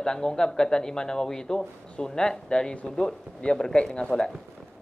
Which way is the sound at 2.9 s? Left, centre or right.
Centre.